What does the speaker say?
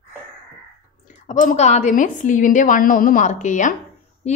അപ്പോൾ നമുക്ക് ആദ്യമേ സ്ലീവിന്റെ വണ്ണം ഒന്ന് മാർക്ക് ചെയ്യാം. ഈ